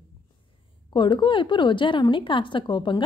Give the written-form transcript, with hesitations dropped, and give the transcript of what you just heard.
కొడుకు వైపు రోజారమణి కాస్త కోపంగా.